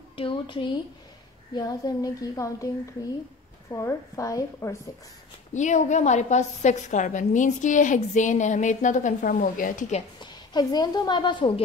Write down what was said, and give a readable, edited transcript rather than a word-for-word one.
2 3, यहाँ से हमने की काउंटिंग 3 4 5 और 6। ये हो गया हमारे पास 6 कार्बन, मींस कि ये हेक्सेन है, हमें इतना तो कंफर्म हो गया, ठीक है। हेक्सेन तो हमारे पास हो गया।